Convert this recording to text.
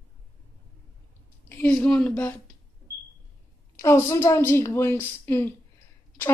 He's going to bed. Oh, sometimes he blinks and tries.